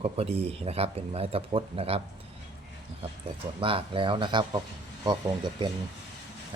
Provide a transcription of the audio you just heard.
ก็พอดีนะครับ เป็นไม้ตะพดนะครับ แต่ส่วนมากแล้วนะครับก็คงจะเป็น